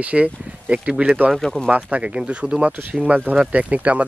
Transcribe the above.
এসে একটি বিলে তো অনেক রকম মাছ থাকে, কিন্তু শুধুমাত্র শিং মাছ ধরার টেকনিকটা আমরা।